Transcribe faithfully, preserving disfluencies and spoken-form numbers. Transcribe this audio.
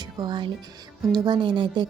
ముందుగా నేనైతే.